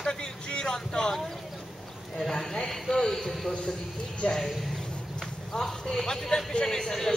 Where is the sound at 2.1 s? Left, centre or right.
Centre.